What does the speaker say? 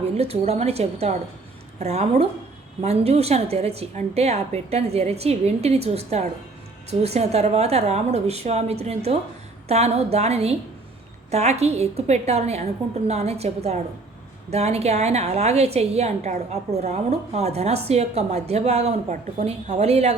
విల్లు చూడమని చెబుతాడు. రాముడు మంజూషను తెరచి, అంటే ఆ పెట్టెను తెరచి వెంటిని చూస్తాడు. చూసిన తర్వాత రాముడు విశ్వామిత్రునితో తాను దానిని తాకి ఎక్కుపెట్టాలని అనుకుంటున్నానని చెబుతాడు. దానికి ఆయన అలాగే చెయ్యి అంటాడు. అప్పుడు రాముడు ఆ ధనస్సు యొక్క మధ్య భాగమును పట్టుకొని అవలీలగా.